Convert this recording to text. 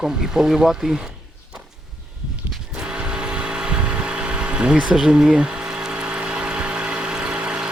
І поливати висаджені.